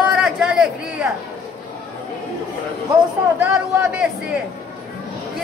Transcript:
Hora de alegria. Vou saudar o ABC.